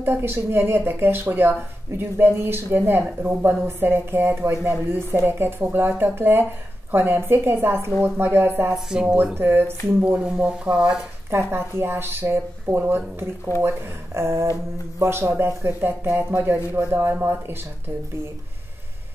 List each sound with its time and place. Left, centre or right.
0.0 s speech: right
9.0 s speech: right
11.2 s speech: right